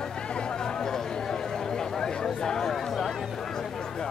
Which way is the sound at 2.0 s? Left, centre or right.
Left.